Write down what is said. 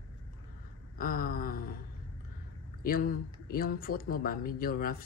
Yung foot mo ba medyo rough.